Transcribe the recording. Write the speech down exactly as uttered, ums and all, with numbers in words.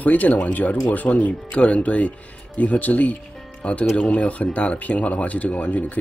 推荐的玩具啊。如果说你个人对银河之力啊这个人物没有很大的偏好的话，其实这个玩具你可以。